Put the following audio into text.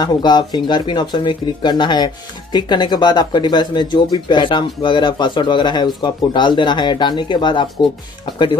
होगा, fingerprint option में click करना है। क्लिक करने के बाद आपका डिवाइस में जो भी पैटर्न वगैरह पासवर्ड वगैरह है उसको आपको डाल देना है। डालने के बाद आपको आपका डिवाइस।